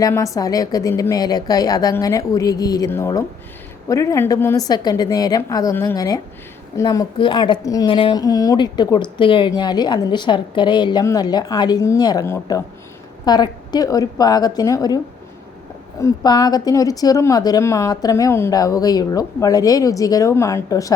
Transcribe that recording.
മസാലയൊക്കെ ഇതിന്റെ മേലേക്കായി അതങ്ങനെ ഉരുകിയിരുന്നോളും. ഒരു 2-3 സെക്കൻഡ് നേരം അതൊന്നിങ്ങനെ നമുക്ക് ഇങ്ങനെ മൂടിയിട്ട് കൊടുത്തു കഴിഞ്ഞാൽ അതിന്റെ ശർക്കരയെല്ലാം നല്ല അലിഞ്ഞിറങ്ങും കേട്ടോ. കറക്റ്റ് ഒരു പാകത്തിന് ഒരു ചെറു മധുരം മാത്രമേ ഉണ്ടാവുകയുള്ളൂ. വളരെ രുചികരവുമാണ് കേട്ടോ.